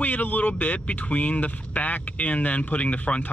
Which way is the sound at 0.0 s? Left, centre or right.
Left.